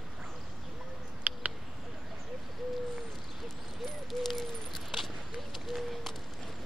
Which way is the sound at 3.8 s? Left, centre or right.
Centre.